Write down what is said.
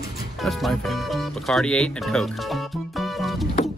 That's my favorite. Bacardi 8 and Coke.